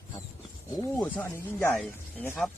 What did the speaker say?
ครับโอ้ช่อนี้ยิ่งใหญ่เห็นไหมครับ